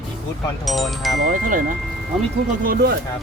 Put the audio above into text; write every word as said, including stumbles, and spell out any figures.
Cruise control ครับ ร้อยเท่าไหร่นะเอามี cruise control ด้วย ครับ